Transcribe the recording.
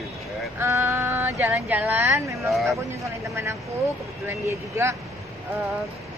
Jalan-jalan, memang aku nyusulin teman aku, kebetulan dia juga.